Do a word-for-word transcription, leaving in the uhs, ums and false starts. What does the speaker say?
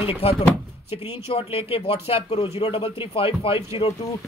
लिखा करो, स्क्रीनशॉट लेके व्हाट्सएप करो zero double three five five zero two।